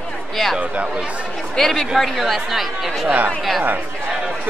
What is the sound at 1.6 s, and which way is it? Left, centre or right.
Speech, centre.